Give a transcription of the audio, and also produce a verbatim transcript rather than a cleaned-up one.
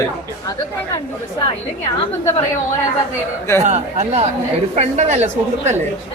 അതൊക്കെ ഞാൻ കണ്ടു. പക്ഷെ അതിന് ഞാൻ എന്താ പറയാ, ഓനാ പറഞ്ഞത്. ആ, അല്ല, ഒരു ഫ്രണ്ടല്ലേ, സുഹൃത്തല്ലേ?